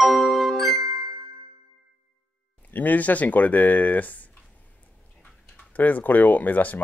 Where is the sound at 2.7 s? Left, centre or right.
Left.